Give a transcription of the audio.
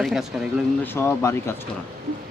কাজ করা, এগুলো কিন্তু সব বাড়ি কাজ করা।